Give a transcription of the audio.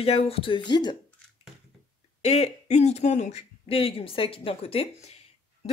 Yaourt vide et uniquement donc des légumes secs d'un côté. De